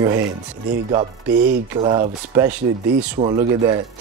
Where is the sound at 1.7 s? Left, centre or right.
Centre.